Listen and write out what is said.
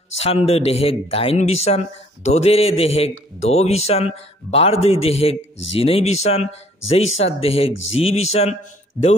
सान्दो देहेक 8 बिसान, ददेरे देहेक 6 बिसान, बारदै देहेक 12 बिसान, जैसात देहेक 10 बिसान।